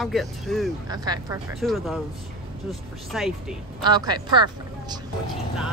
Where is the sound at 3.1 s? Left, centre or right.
Centre.